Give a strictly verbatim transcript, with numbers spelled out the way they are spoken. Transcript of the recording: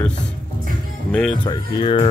Mids right here.